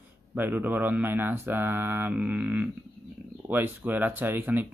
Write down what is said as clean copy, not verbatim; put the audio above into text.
By root over one minus y square. আচ্ছা, এখানে।